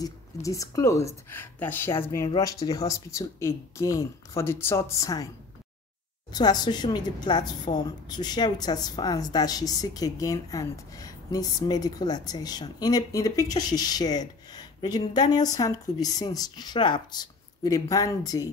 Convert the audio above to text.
disclosed that she has been rushed to the hospital again for the third time. To her social media platform to share with her fans that she's sick again and needs medical attention. In the picture she shared, Regina Daniels' hand could be seen strapped with a bandage.